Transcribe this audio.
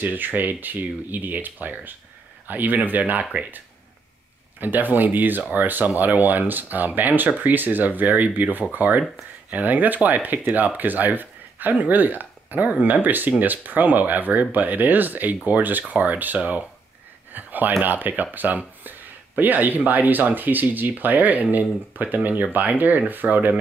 To trade to EDH players, even if they're not great. And definitely these are some other ones. Banisher Priest is a very beautiful card, and I think that's why I picked it up, because I don't remember seeing this promo ever, but it is a gorgeous card, so why not pick up some? But yeah, you can buy these on TCG Player and then put them in your binder and throw them